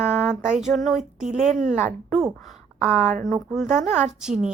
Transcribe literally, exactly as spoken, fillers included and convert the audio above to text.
তাই জন্য ওই তিলের লাড্ডু আর নকুলদানা আর চিনি।